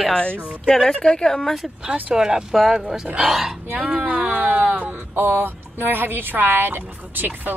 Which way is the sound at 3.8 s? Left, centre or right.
Right.